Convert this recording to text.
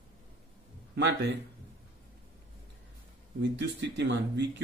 માટે વિદ્યુત સ્થિતિમાન VQ.